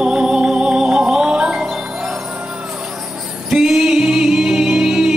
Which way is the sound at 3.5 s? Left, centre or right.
Centre.